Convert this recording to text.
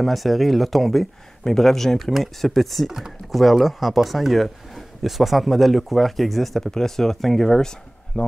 Mal serré, il l'a tombé. Mais bref, j'ai imprimé ce petit couvert-là. En passant, il y a 60 modèles de couverts qui existent à peu près sur Thingiverse.